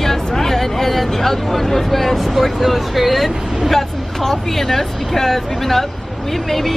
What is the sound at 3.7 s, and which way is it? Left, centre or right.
Speech, centre.